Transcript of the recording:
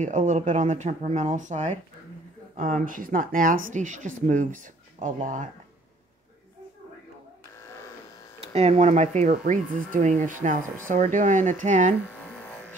A little bit on the temperamental side. She's not nasty. She just moves a lot. And one of my favorite breeds is doing a Schnauzer. So we're doing a 10.